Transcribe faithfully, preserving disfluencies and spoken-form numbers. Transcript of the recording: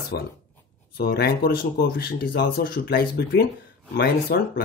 one. So rank correlation coefficient is also should lies between minus one plus.